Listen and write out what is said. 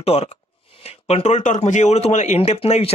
Torque. Control torque म्हणजे एवढं तुम्हाला इनडेप्थ नाही विचार.